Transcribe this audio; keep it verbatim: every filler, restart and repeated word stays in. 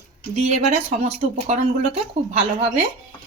দিয়ে এবারে সমস্ত উপকরণগুলোকে খুব ভালোভাবে।